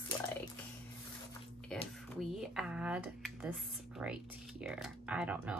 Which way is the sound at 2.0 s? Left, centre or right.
Centre.